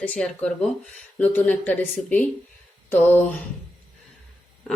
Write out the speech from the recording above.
Share করব নতুন একটা রেসিপি। তো।